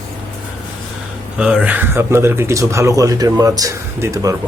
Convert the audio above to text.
আর আপনাদেরকে কিছু ভালো কোয়ালিটির মাছ দিতে পারবো।